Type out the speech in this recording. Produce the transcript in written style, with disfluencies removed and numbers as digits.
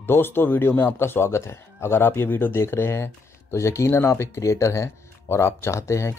दोस्तों, वीडियो में आपका स्वागत है। अगर आप ये वीडियो देख रहे हैं तो यकीनन आप एक क्रिएटर हैं और आप चाहते हैं।